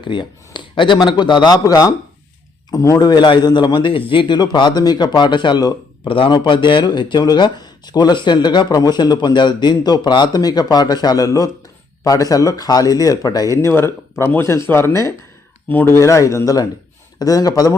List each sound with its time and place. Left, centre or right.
0.0 s a man's voice: left
1.6 s speech: left
3.1 s a man's voice: left
6.1 s speech: left
13.6 s speech: left
16.0 s speech: left